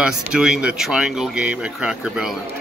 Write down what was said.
Us doing the triangle game at Cracker Barrel.